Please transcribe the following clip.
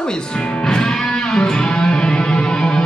Isso.